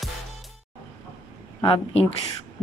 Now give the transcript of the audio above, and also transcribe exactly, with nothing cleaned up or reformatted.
Half inch.